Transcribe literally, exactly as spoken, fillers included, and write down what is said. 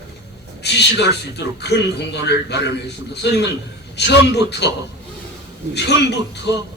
취식할 수 있도록 그런 공간을 마련했습니다. 스님은 처음부터 처음부터.